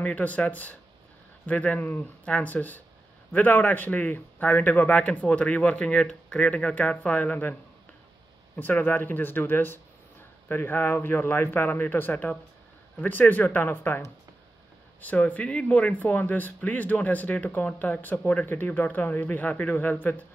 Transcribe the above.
Parameter sets within ANSYS without actually having to go back and forth, reworking it, creating a CAD file, and then instead of that, you can just do this, where you have your live parameter setup, which saves you a ton of time. So if you need more info on this, please don't hesitate to contact support@ketiv.com. We'll be happy to help with